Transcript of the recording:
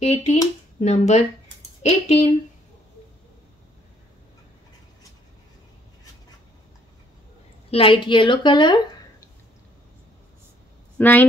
18, number 18. Light yellow color. 9.